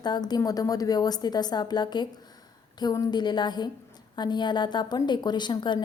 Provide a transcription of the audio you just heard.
अगदी मधोमध व्यवस्थित असा आपला केक ठेवून दिलेला आहे आणि याला आता आपण डेकोरेशन करण्या.